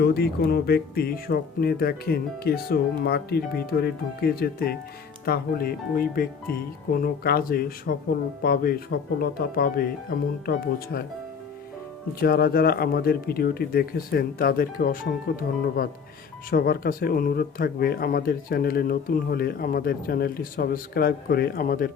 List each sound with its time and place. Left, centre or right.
0.0 s speech: left
12.2 s speech: left